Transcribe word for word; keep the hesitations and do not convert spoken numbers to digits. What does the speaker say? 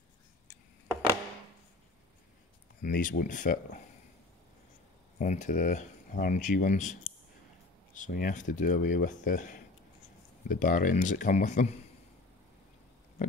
And these won't fit onto the R and G ones, so you have to do away with the, the bar ends that come with them. But